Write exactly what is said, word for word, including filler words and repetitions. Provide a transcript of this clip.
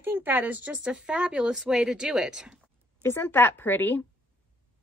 I think that is just a fabulous way to do it. Isn't that pretty?